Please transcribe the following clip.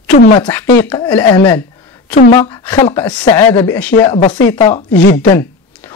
ثم تحقيق الآمال، ثم خلق السعادة بأشياء بسيطة جدا.